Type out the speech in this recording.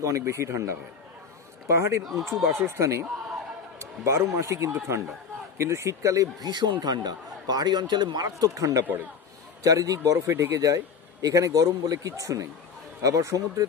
অনেক বেশি ঠান্ডা হয়। পাহাড়ের উঁচু বাসস্থানে 12 মাসই কিন্তু ঠান্ডা, কিন্তু শীতকালে ভীষণ ঠান্ডা। পাহাড়ি অঞ্চলে মারাত্মক ঠান্ডা পড়ে, চারিদিক বরফে ঢেকে যায়। এখানে গরম বলে কিচ্ছু নেই। আবার সমুদ্রের